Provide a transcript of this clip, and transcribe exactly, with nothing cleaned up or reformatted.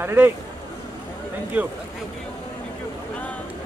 Ready? Thank you.